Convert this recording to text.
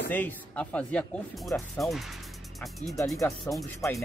Vocês a fazer a configuração aqui da ligação dos painéis.